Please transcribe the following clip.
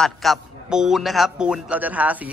อัดกับปูนนะครับ ปูนเราจะทาสี